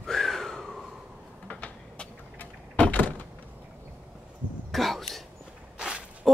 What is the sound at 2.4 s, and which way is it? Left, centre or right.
Door, left.